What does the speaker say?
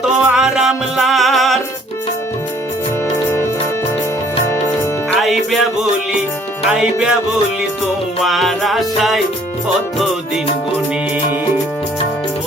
আরাম লার। আইবা বুলি, আইবা বুলি তোঁয়ার আশায় হতদিন গুনি।